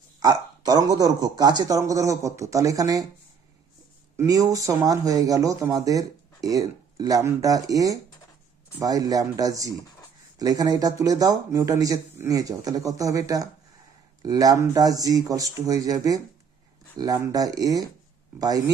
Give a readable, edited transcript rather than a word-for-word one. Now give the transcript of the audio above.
আর তরঙ্গ দৈর্ঘ্য, কাচে তরঙ্গ দৈর্ঘ্য কত? তাহলে এখানে মিউ সমান হয়ে গেল তোমাদের a lambda A by lambda G। তাহলে এখানে এটা তুলে দাও, মিউটা নিচে নিয়ে যাও। তাহলে কত হবে এটা? Lambda G equals to হয়ে যাবে lambda A by.